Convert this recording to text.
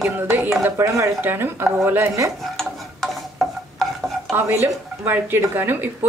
ഈന്തപ്പഴം വഴറ്റാനും അതുപോലെ തന്നെ അവിലും വഴറ്റിയെടുക്കാനും. ഇപ്പോൾ